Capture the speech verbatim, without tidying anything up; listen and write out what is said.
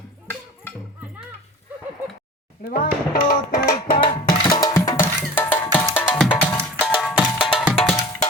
One, two, three, start.